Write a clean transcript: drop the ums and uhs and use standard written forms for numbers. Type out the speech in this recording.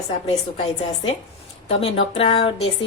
આપણે સુકાઈ જશે. તમે નકરા દેશી.